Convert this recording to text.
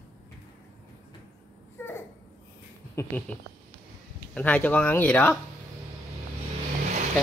Anh hai cho con ăn gì đó.